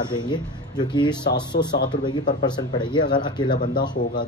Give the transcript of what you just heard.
देंगे, जो कि 707 रुपये की पर पर्सन पड़ेगी अगर अकेला बंदा होगा।